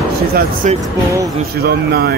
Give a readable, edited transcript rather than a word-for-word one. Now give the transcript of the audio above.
She's had 6 balls and she's on 9.